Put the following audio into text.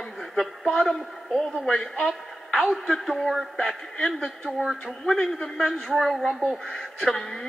The bottom all the way up, out the door, back in the door, to winning the Men's Royal Rumble, to